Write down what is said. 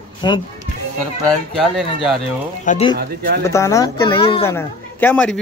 हूँ। सरप्राइज क्या लेने जा रहे हो? हादी, बताना कि नहीं बताना? क्या हमारी?